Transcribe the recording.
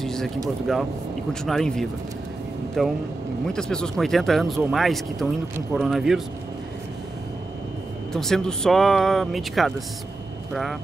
Diz aqui em Portugal, e continuarem vivas. Então, muitas pessoas com 80 anos ou mais que estão indo com coronavírus estão sendo só medicadas para